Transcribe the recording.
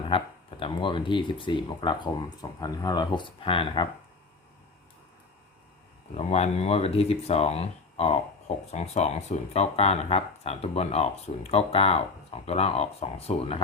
นะครับ ประจำงวดวันที่ 14 มกราคม 2565 นะครับ รางวัลงวดวันที่ 12 ออก 622099 นะครับ 3 ตัวบนออก 099 2 ตัวล่างออก 20 นะครับ